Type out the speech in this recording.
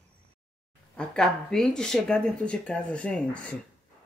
Acabei de chegar dentro de casa, gente.